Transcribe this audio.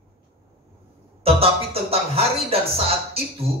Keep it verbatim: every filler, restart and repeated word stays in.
Tetapi tentang hari dan saat itu.